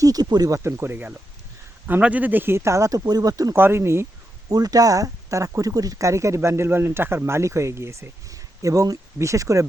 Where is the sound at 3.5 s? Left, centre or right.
Right.